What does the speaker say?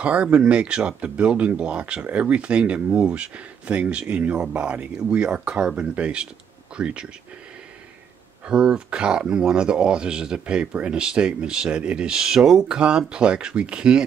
Carbon makes up the building blocks of everything that moves things in your body. We are carbon-based creatures. Herve Cottin, one of the authors of the paper, in a statement said, "It is so complex we can't